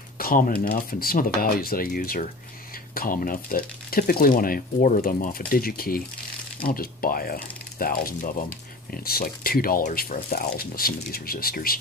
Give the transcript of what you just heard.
Common enough, and some of the values that I use are common enough that typically when I order them off of DigiKey, I'll just buy 1,000 of them. It's like $2 for 1,000 of some of these resistors.